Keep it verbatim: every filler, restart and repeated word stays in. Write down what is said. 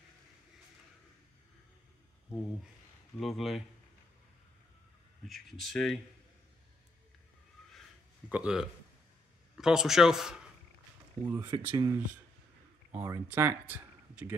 All lovely, as you can see. We've got the parcel shelf, all the fixings are intact, which again